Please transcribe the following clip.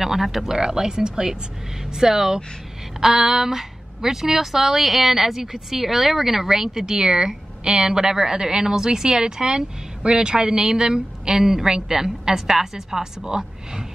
Don't want to have to blur out license plates. So we're just gonna go slowly, and as you could see earlier, we're gonna rank the deer and whatever other animals we see out of 10. We're gonna try to name them and rank them as fast as possible.